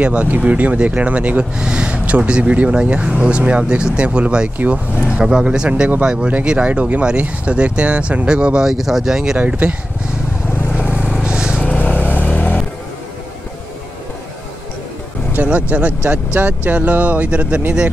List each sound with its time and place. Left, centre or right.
0.0 s speech: right
8.6 s speech: centre
10.9 s vehicle: right
11.8 s vehicle: left
15.3 s a sound: right
16.3 s speech: right